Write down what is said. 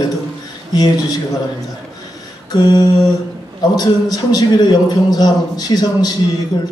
이해해 주시기 바랍니다. 아무튼 30일에 영평상 시상식을.